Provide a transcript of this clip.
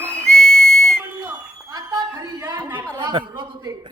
तर म्हणलं, आता खरी या नाटकाला सुरुवात होते.